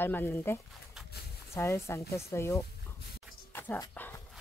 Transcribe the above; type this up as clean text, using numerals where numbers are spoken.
닮았는데 잘 쌍켰어요. 자.